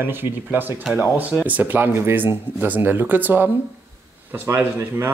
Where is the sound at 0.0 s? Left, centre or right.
Right.